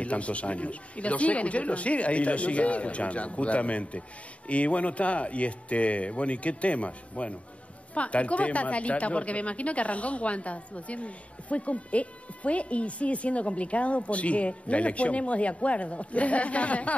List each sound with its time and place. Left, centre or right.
0.0 s a woman's voice: left